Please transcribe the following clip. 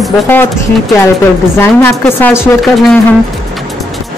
बहुत ही प्यारे प्यारे डिज़ाइन आपके साथ शेयर कर रहे हैं हम।